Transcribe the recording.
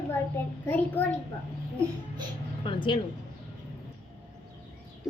Ball pen ઘરી કોની? પણ જેનું.